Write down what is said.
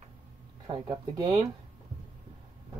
Crank up the gain.